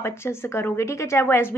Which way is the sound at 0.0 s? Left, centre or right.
Left.